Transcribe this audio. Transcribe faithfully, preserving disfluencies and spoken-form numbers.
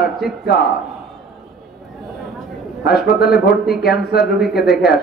চিৎকার। হাসপাতালে ভর্তি ক্যান্সার রোগীকে দেখে।